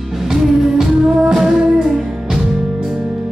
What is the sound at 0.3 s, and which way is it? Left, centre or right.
Music, centre.